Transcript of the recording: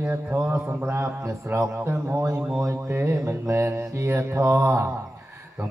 ធម៌សម្រាប់អ្នកស្រុកតែមួយមួយទេ មិនមែនជាធម៌។